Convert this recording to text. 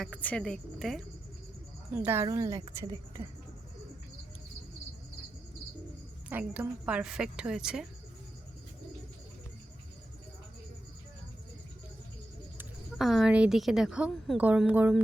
লাগছে দেখতে, দারুণ লাগছে দেখতে, একদম পারফেক্ট হয়েছে। আর এইদিকে দেখো গরম গরম।